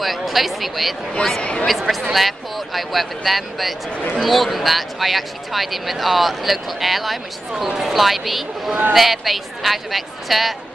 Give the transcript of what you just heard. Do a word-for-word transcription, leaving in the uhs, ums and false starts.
Worked closely with was is Bristol Airport. I worked with them, but more than that, I actually tied in with our local airline, which is called Flybe. They're based out of Exeter.